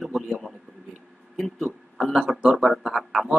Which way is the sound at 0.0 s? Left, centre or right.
Centre.